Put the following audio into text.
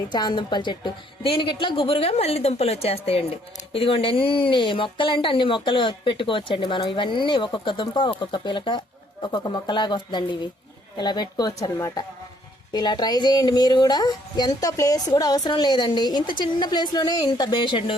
చామదుంపల చెట్టు. దీనికి ఇట్లా గుబురుగా మళ్ళీ దుంపలు వచ్చేస్తాయండి. ఇదిగోండి, ఎన్ని మొక్కలు అంటే అన్ని మొక్కలు పెట్టుకోవచ్చండి మనం. ఇవన్నీ ఒక్కొక్క దుంప ఒక్కొక్క పిలక ఒక్కొక్క మొక్కలాగా వస్తుందండి. ఇవి ఇలా పెట్టుకోవచ్చు అనమాట. ఇలా ట్రై చేయండి మీరు కూడా. ఎంత ప్లేస్ కూడా అవసరం లేదండి, ఇంత చిన్న ప్లేస్లోనే ఇంత బేషండి.